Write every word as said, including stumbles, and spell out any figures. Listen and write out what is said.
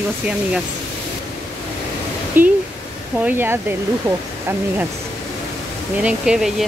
Amigos y amigas. Y joya de lujo, amigas. Miren qué belleza.